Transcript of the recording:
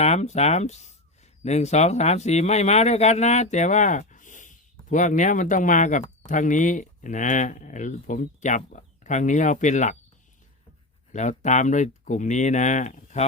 3 3 1 2 3 4ไม่มาด้วยกันนะ แต่ว่า พวกเนี้ยมันต้องมากับทางนี้นะ ผมจับทางนี้เอาเป็นหลัก แล้วตามด้วยกลุ่มนี้นะเข้า